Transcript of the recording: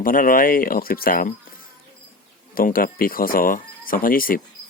2563 ตรงกับปีคศ 2020